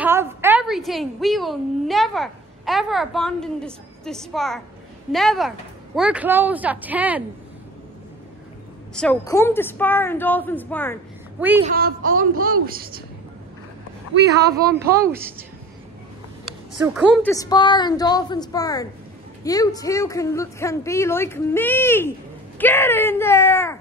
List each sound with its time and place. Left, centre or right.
0.0 s a woman's voice: centre
8.9 s a woman's voice: centre
11.7 s speech: right
15.0 s a woman's voice: centre
16.7 s a woman's voice: centre
17.3 s speech: centre